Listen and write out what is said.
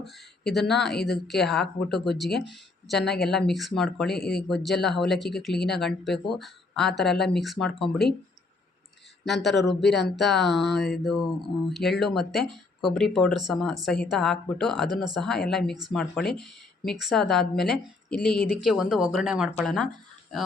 ಇದನ್ನು ಇದಕ್ಕೆ ಹಾಕ್ಬಿಟ್ಟು ಗೊಜ್ಜಿಗೆ ಚೆನ್ನಾಗೆಲ್ಲ ಮಿಕ್ಸ್ ಮಾಡ್ಕೊಳ್ಳಿ. ಈ ಗೊಜ್ಜೆಲ್ಲ ಅವಲಕ್ಕಿಗೆ ಕ್ಲೀನಾಗಿ ಅಂಟಬೇಕು, ಆ ಥರ ಎಲ್ಲ ಮಿಕ್ಸ್ ಮಾಡ್ಕೊಂಬಿಡಿ. ನಂತರ ರುಬ್ಬಿರೋಂಥ ಇದು ಎಳ್ಳು ಮತ್ತು ಕೊಬ್ಬರಿ ಪೌಡ್ರ್ ಸಹಿತ ಹಾಕ್ಬಿಟ್ಟು ಅದನ್ನು ಸಹ ಎಲ್ಲ ಮಿಕ್ಸ್ ಮಾಡ್ಕೊಳ್ಳಿ. ಮಿಕ್ಸ್ ಅದಾದಮೇಲೆ ಇಲ್ಲಿ ಇದಕ್ಕೆ ಒಂದು ಒಗ್ಗರಣೆ ಮಾಡ್ಕೊಳ್ಳೋಣ.